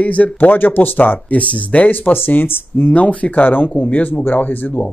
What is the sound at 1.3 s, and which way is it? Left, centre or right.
Speech, left.